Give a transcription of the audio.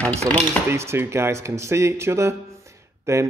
And so long as these two guys can see each other, then